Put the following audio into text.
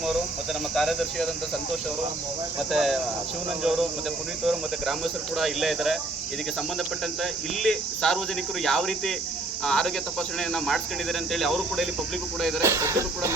ಅವರು ಮತ್ತು ನಮ್ಮ ಕಾರ್ಯದರ್ಶಿಯಾದಂಥ ಸಂತೋಷ್ ಅವರು ಮತ್ತು ಶಿವನಂಜ್ ಅವರು ಮತ್ತು ಪುನೀತ್ ಅವರು ಮತ್ತು ಗ್ರಾಮಸ್ಥರು ಕೂಡ ಇಲ್ಲೇ ಇದ್ದಾರೆ. ಇದಕ್ಕೆ ಸಂಬಂಧಪಟ್ಟಂತೆ ಇಲ್ಲಿ ಸಾರ್ವಜನಿಕರು ಯಾವ ರೀತಿ ಆರೋಗ್ಯ ತಪಾಸಣೆಯನ್ನು ಮಾಡಿಸ್ಕೊಂಡಿದ್ದಾರೆ ಅಂತೇಳಿ ಅವರು ಕೂಡ ಇಲ್ಲಿ ಪಬ್ಲಿಕ್ ಕೂಡ ಇದ್ದಾರೆ. ಪಬ್ಲಿಕ್ ಕೂಡ.